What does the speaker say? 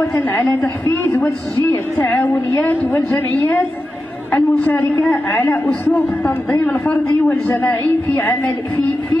على تحفيز وتشجيع التعاونيات والجمعيات المشاركة على أسلوب التنظيم الفردي والجماعي في.